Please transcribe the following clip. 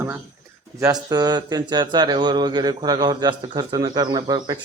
जास्त त्यांच्या चाऱ्यावर वगैरे खुराकावर जास्त खर्च न करण्यापेक्षा.